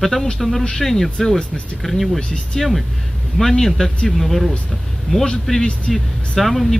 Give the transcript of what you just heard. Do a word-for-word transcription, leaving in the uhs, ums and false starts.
Потому что нарушение целостности корневой системы в момент активного роста может привести к самым